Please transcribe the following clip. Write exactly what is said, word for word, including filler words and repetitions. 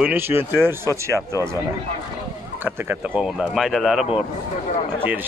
O'n uch, o'n to'rt sotishyapti hozir mana. Katta katta qovunlar, maydalari bor. Terish.